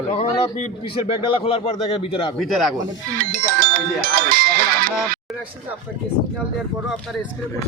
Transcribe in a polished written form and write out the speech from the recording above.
তখন ওরা পিসের ব্যাগডালা খোলার পর দেখে ভিতরে আগুন। ভিতরে আগুন। এই যে আগুন। তখন আমরা আপনাকে সিগন্যাল দেওয়ার পরও আপনার স্প্রে।